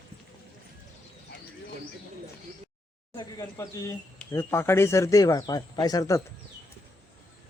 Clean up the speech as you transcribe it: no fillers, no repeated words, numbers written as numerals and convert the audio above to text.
गणपती. हे पाकाडी सरते, पाय पाय सरतात.